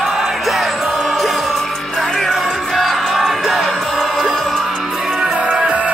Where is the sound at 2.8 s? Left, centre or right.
Centre.